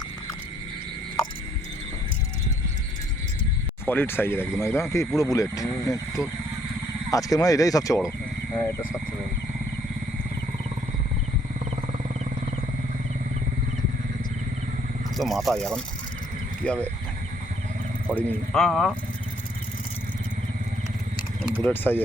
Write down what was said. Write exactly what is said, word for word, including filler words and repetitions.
Solid সাইজের একদম একদম কি পুরো বুলেট। তো আজকের মানে এটাই সবচেয়ে বড়। হ্যাঁ, এটা সবচেয়ে বড়। তো মাথায় এখন কী হবে পড়েনি। হ্যাঁ হ্যাঁ। বুলেট সাইজের।